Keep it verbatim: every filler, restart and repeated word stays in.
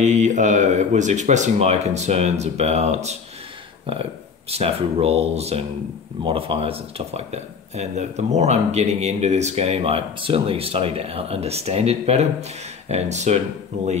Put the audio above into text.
Uh, was expressing my concerns about uh, snafu rolls and modifiers and stuff like that. And the, the more I'm getting into this game, I'm certainly starting to understand it better, and certainly